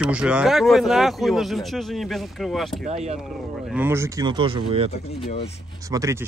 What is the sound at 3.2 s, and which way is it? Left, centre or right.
Speech, centre.